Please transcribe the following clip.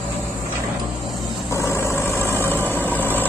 (no speech)